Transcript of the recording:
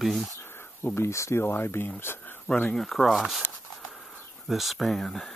Beam will be steel I-beams running across this span.